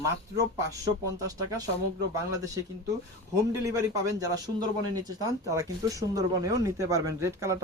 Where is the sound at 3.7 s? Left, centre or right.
Centre.